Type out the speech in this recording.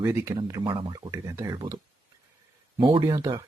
ವೇದಿಕೆಯನ್ನು ನಿರ್ಮಾಣ ಮಾಡಿಕೊಟ್ಟಿದೆ ಅಂತ ಹೇಳ್ಬೋದು. ಮೌಢ್ಯ ಅಂತ.